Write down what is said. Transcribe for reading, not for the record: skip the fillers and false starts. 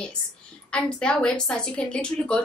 Yes. And their website, you can literally go